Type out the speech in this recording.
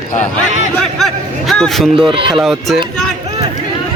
খুব সুন্দর খেলা হচ্ছে।